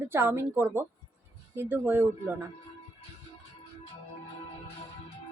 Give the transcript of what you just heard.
Chowmein করব, কিন্তু হয়ে উঠলো না।